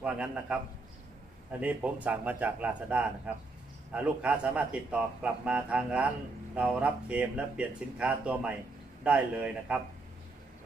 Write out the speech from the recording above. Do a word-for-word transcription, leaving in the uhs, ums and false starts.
ว่างั้นนะครับ อันนี้ผมสั่งมาจาก Lazada นะครับ ลูกค้าสามารถติดต่อกลับมาทางร้านเรารับเคลมและเปลี่ยนสินค้าตัวใหม่ได้เลยนะครับ